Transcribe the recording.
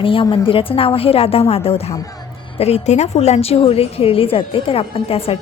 आणि या मंदिराचं नाव आहे राधा माधव धाम. तर इथे ना फुलांची होळी खेळली जाते, तर आपण त्यासाठी.